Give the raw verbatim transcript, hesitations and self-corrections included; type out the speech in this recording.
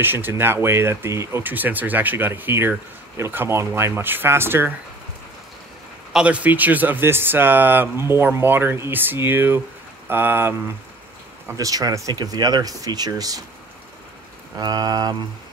In that way that the O two sensor's actually got a heater. It'll come online much faster. Other features of this uh, more modern E C U, um, I'm just trying to think of the other features. Um,